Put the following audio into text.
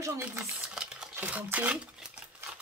J'en ai 10. J'ai compté.